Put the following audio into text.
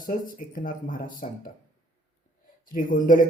असंच एकनाथ महाराज सांगतात. श्री गोंदवले.